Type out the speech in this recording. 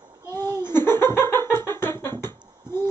Yay!